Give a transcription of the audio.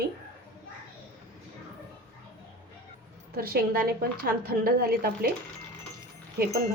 तर शेंगदाणे पण छान थंड झालेत आपले, हे पण.